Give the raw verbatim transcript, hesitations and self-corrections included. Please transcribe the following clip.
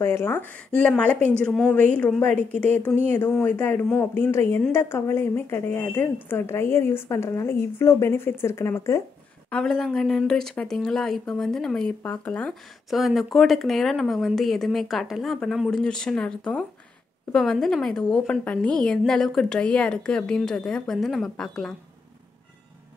போயிடலாம். இல்லை மழை பெஞ்சிருமோ, வெயில் ரொம்ப அடிக்குதே, துணி எதுவும் இதாகிடுமோ அப்படின்ற எந்த கவலையுமே கிடையாது. So dryer use பண்ணுறதுனால இவ்வளோ பெனிஃபிட்ஸ் இருக்குது நமக்கு. அவ்வளோதாங்க, நின்றுச்சு பார்த்தீங்களா. இப்போ வந்து நம்ம பார்க்கலாம். ஸோ அந்த கோட்டுக்கு நேராக நம்ம வந்து எதுவுமே காட்டலை, அப்போனா முடிஞ்சிருச்சுன்னு அர்த்தம். இப்போ வந்து நம்ம இதை ஓப்பன் பண்ணி எந்த அளவுக்கு ட்ரையாக இருக்குது அப்படின்றத வந்து நம்ம பார்க்கலாம்.